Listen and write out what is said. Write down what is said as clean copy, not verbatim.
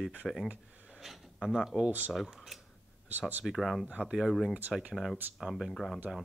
Fitting, and that also has had to be ground, had the O-ring taken out and been ground down.